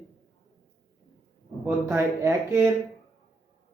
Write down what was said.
অধ্যায় 1-এর।